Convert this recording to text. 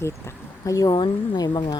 Kita ko. Ngayon, may mga